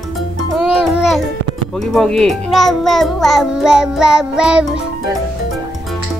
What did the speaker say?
Pogi-pogi.